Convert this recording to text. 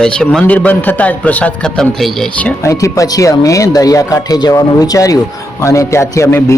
છે. મંદિર બંધ થતાં જ પ્રસાદ ખતમ થઈ જાય છે. અહીંથી પછી અમે દરિયાકાંઠે જવાનું વિચાર્યું અને ત્યાંથી અમે બીચ.